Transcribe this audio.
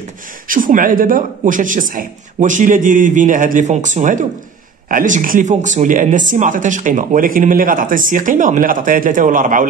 شوفوا معايا دابا واش هادشي صحيح. واش الا dérivينا هاد les fonctions هادو، علاش قلت les fonctions؟ لأن c ما عطيتهاش قيمة، ولكن ملي غتعطي c قيمة، ملي غتعطيها 3 ولا 4 ولا.